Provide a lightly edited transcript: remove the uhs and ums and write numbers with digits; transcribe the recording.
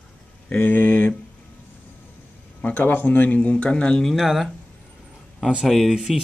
Acá abajo no hay ningún canal ni nada. Más hay edificios.